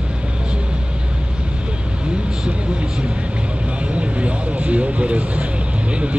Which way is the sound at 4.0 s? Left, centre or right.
Right.